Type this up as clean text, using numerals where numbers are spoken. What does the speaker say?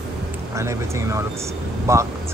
And everything now looks back.